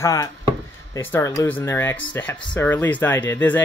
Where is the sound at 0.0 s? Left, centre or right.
Centre.